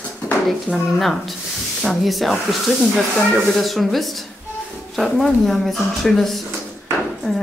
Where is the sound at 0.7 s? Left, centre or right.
Left.